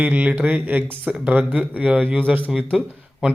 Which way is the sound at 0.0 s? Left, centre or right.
Right.